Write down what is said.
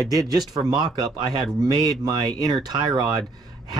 I did just for mock-up, I had made my inner tie rod.